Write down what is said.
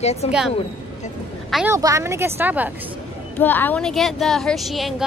Get some food. I know, but I'm going to get Starbucks. But I want to get the Hershey and gum.